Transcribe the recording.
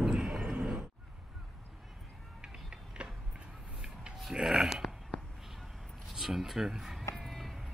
Yeah. Center.